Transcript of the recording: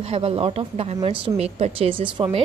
Have a lot of diamonds to make purchases from it.